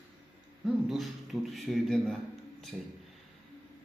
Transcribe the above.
Ну, душ тут все йде на цей.